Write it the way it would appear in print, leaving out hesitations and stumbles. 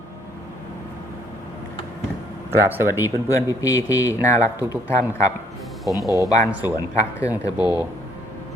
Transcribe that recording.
กราบสวัสดีเพื่อนๆพี่ๆที่น่ารักทุกๆท่านครับ ผมโอบ้านสวนพระเครื่องเทอร์โบ